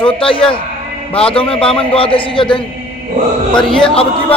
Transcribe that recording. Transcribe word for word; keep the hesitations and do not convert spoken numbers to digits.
होता ही है भादों में बामन द्वादशी के दिन, पर ये अब की बार।